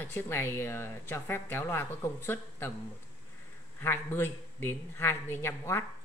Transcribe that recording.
Chiếc này cho phép kéo loa có công suất tầm 20 đến 25W.